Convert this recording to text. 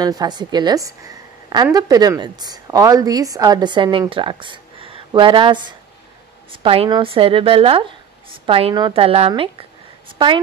Fasciculus and the pyramids. All these are descending tracts. Whereas spinocerebellar, spinothalamic,